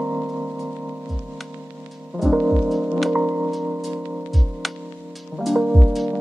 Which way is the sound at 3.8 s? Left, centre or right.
Centre.